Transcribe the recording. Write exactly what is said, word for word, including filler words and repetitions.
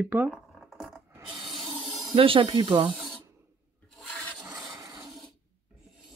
Pas. Là, j'appuie pas.